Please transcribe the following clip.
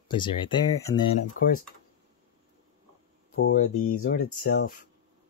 Place it right there. And then, of course, for the Zord itself,